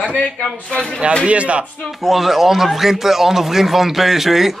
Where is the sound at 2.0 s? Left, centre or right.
Centre.